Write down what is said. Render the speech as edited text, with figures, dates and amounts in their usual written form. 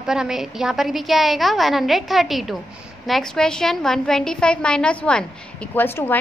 पर हमें यहाँ पर भी क्या आएगा 132। Next question, 125 minus 1 equals to.